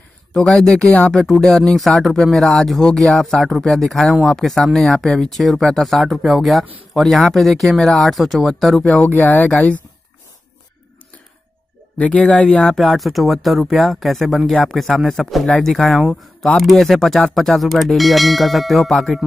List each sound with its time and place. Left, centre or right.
0.4 s speech: centre
1.9 s speech: centre
9.0 s speech: left
12.0 s speech: centre